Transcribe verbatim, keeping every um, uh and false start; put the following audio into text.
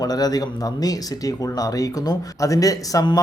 വളരെയധികം നന്ദി സിറ്റി കൂളിനെ അറിയിക്കുന്നു. അതിന്റെ സമ്മാ.